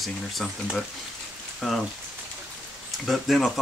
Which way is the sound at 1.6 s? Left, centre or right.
Centre.